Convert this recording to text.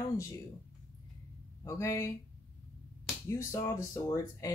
You. Okay? You saw the swords.